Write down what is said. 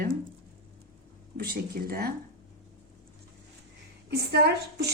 Bu şekilde. İster bu